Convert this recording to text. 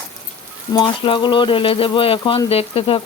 মশলাগুলো ঢেলে দেবো এখন, দেখতে থাকো।